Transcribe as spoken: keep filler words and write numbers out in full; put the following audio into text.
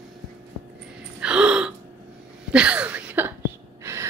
Oh my gosh.